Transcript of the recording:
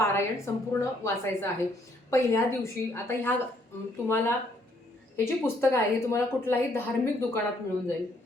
पारायण संपूर्ण वाचायचं आहे. पहिल्या दिवशी आता ह्या तुम्हाला हे जे पुस्तक आहे हे तुम्हाला कुठल्याही धार्मिक दुकानात मिळून जाईल.